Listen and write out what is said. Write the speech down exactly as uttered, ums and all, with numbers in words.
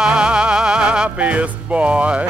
Happiest boy.